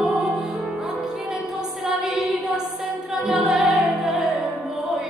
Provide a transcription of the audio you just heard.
A quien entonces la vida se entraña alegre.